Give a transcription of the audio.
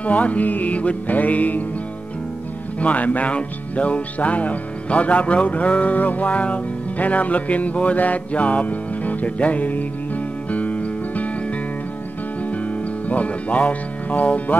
What he would pay. My mount's docile, 'cause I've rode her a while, and I'm looking for that job today. Well, the boss called.